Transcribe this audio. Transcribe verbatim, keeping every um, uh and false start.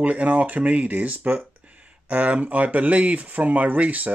It an Archimedes, but um, I believe from my research.